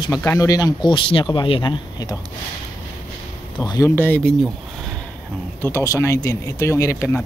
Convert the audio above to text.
Magkano rin ang cost niya, kabayan, ha? Ito. Ito, Hyundai Venue 2019. Ito yung i-repair natin.